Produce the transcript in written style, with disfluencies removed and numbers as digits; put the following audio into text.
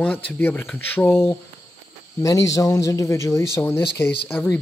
Want to be able to control many zones individually. So in this case, every